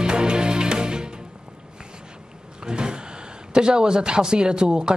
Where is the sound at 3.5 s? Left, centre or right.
Right.